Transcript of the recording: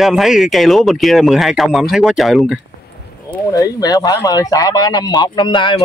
Em thấy cây lúa bên kia 12 công mà em thấy quá trời luôn kìa. Ủa để mẹ phải mà xạ 3 năm 1 năm nay.